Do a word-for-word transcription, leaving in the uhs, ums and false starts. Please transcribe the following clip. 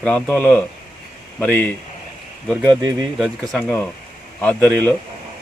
ప్రాంతంలో మరి దుర్గాదేవి రజక సంఘం ఆధ్వర్యంలో.